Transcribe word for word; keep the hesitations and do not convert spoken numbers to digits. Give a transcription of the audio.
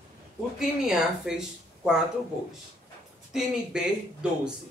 O time A fez quatro gols, time B, doze.